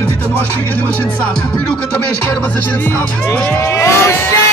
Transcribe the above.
Acredita, não há espigas, nenhum a gente sabe. O peruca também é isqueiro, mas a gente sabe.